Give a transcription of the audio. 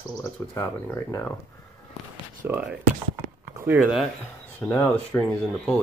That's what's happening right now. So I clear that. So now the string is in the pulley.